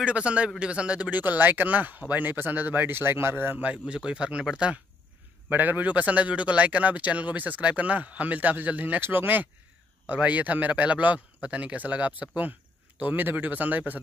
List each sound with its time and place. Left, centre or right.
0.0 s a man's voice: right
1.1 s speech: right
3.5 s a man's voice: right
5.5 s a man's voice: right
9.0 s a man's voice: right